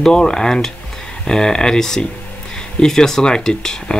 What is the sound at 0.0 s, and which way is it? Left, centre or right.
Speech, centre.